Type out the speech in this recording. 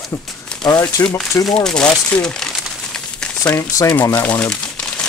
All right, two more, the last two. Same on that one.